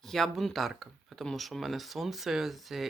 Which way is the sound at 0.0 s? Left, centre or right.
Centre.